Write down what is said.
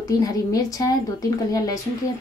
3 हरी मिर्च हैं, 2-3 कलियां लहसुन की हैं।